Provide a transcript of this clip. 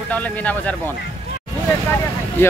ଲକଡାଉନରେ ମୀନା ବଜାର ବନ୍ଦ। ଇଏ।